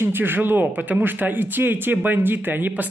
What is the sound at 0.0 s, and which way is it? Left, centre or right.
A man's voice, right.